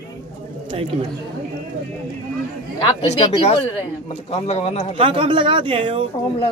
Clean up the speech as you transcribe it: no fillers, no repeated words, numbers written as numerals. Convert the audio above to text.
Thank you madam. आपकी बेटी बोल रहे हैं, मतलब काम लगवाना है? हाँ, काम लगा दिए हैं।